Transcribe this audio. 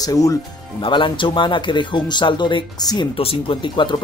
Seúl, una avalancha humana que dejó un saldo de 154